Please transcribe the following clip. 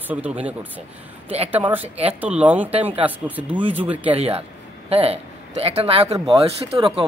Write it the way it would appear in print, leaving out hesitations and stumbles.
ছবিতে অভিনয় করছে। তো একটা মানুষ এত লং টাইম কাজ করছে, দুই যুগের ক্যারিয়ার, হ্যাঁ, তো একটা নায়কের বয়সই তো এরকম।